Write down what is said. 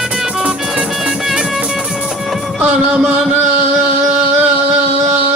Anam anam.